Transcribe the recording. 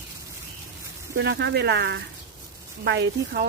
ดูนะคะ เวลา ใบที่เขา